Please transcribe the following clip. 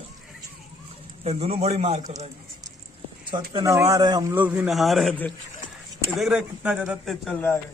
ये दोनों बड़ी मार कर रहे हैं, छत पे नहा रहे हैं, हम लोग भी नहा रहे थे। ये देख रहे हैं कितना ज्यादा तेज चल रहा है।